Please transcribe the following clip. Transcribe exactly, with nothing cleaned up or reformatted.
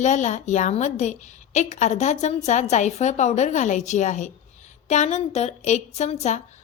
आपल्याला यामध्ये एक अर्धा चमचा जायफळ पावडर घालायची आहे. त्यानंतर एक चमचा.